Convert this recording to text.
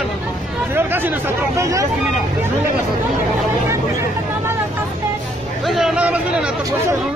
Señor, casi nos atropella. Nada más vienen a atropellar.